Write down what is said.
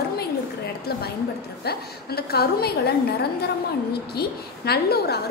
கருமைகள் இருக்கிற இடத்துல பயன்படுத்துகிறப்ப அந்த கருமைகளை நிரந்தரமாக நீக்கி நல்ல ஒரு